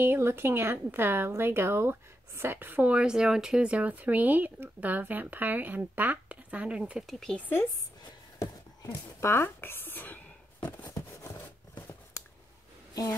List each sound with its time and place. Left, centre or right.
0.0 s a woman's voice: right; by 7.1 s centre
7.1 s speech: centre
7.3 s speech: left
8.8 s speech: left
11.0 s a sound: left